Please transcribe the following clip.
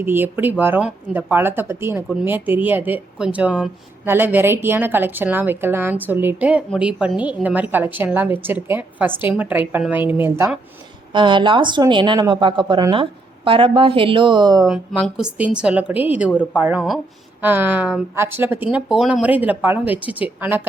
இது எப்படி வரும், இந்த பழத்தை பற்றி எனக்கு உண்மையாக தெரியாது. கொஞ்சம் நல்ல வெரைட்டியான கலெக்ஷன்லாம் வைக்கலான்னு சொல்லிட்டு முடிவு பண்ணி இந்த மாதிரி கலெக்ஷன்லாம் வச்சுருக்கேன். First time try பண்ணுவேன் இனிமேல் தான். லாஸ்ட் ஒன் என்ன நம்ம பார்க்க போகிறோன்னா, பரபா ஹெல்லோ மங்குஸ்தின்னு சொல்லக்கூடிய இது ஒரு பழம். ஆக்சுவலாக பார்த்திங்கன்னா போன முறை இதில் பழம் வச்சுச்சு. ஆனால்